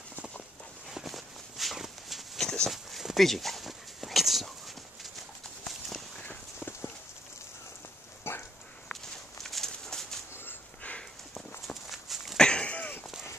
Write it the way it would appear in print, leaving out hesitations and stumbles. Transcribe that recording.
Get this. Fiji, get the snow.